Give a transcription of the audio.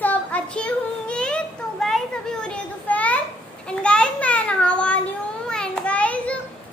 सब अच्छे होंगे। तो गाइस अभी हो रही है दोपहर एंड गाइस मैं नहा वाली हूँ। And guys.